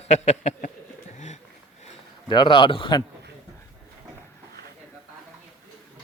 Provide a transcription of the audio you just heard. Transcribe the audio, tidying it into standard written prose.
เดี๋ยวรอดูกัน